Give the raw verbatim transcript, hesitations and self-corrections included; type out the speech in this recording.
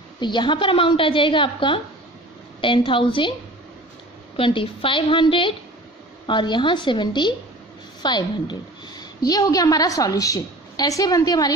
तो यहाँ पर अमाउंट आ जाएगा आपका ten thousand, twenty five hundred और यहाँ seventy five hundred. ये हो गया हमारा सॉल्यूशन। ऐसे बनती है हमारी।